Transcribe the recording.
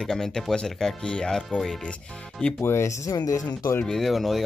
Básicamente pues el haki arco iris. Y pues ese vendría siendo todo el video, ¿no?